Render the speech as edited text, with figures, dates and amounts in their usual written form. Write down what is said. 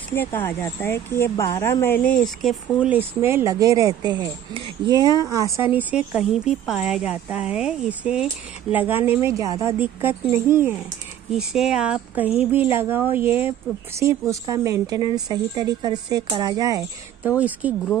इसलिए कहा जाता है कि ये 12 महीने इसके फूल इसमें लगे रहते हैं। यह आसानी से कहीं भी पाया जाता है, इसे लगाने में ज़्यादा दिक्कत नहीं है। इसे आप कहीं भी लगाओ, ये सिर्फ उसका मेंटेनेंस सही तरीके से करा जाए तो इसकी ग्रोथ।